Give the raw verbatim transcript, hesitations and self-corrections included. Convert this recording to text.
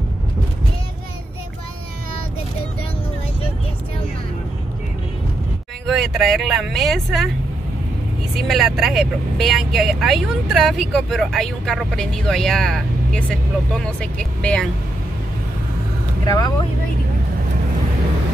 Vengo de traer la mesa y sí me la traje, pero vean que hay un tráfico, pero hay un carro prendido allá que se explotó, no sé qué. Vean. Grabamos y.